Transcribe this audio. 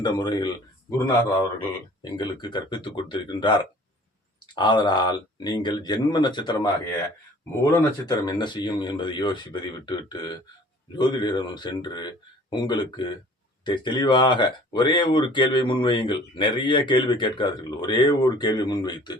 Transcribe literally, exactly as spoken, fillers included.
முறையில் குருநாதர் அவர்கள் எங்களுக்கு கற்பித்துக் கொடுத்திருக்கின்றார். ஆதலால் நீங்கள் ஜென்ம நட்சத்திரமாகிய மூல நட்சத்திரம் என்ன செய்யும் என்பதை யோசிப்பதை விட்டுவிட்டு ஜோதிடரிடம் சென்று உங்களுக்கு தெளிவாக ஒரே ஒரு கேள்வியை முன்வையுங்கள். நிறைய கேள்வி கேட்காதீர்கள். ஒரே ஒரு கேள்வி முன்வைத்து.